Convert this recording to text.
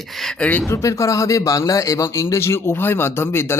Recruitment করা হবে বাংলা এবং ইংরেজি উভয় মাধ্যম বিদ্যালয়।